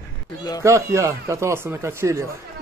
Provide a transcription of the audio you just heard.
Как я катался на качелях.